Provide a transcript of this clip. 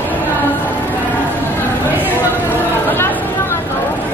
Wala silang ano.